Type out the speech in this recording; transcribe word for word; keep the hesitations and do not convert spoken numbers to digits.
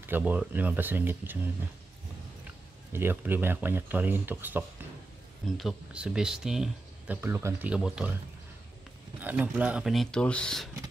Tiga lima belas ringgit macam ni. Jadi aku beli banyak-banyak tu hari untuk stok. Untuk servis ni kita perlukan tiga botol. Anu pula apa ni, tools.